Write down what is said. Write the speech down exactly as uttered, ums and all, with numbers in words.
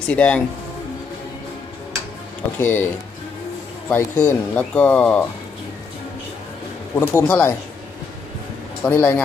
สีแดง โอเค ไฟขึ้นแล้วก็ อุณหภูมิเท่าไหร่ ตอนนี้รายงาน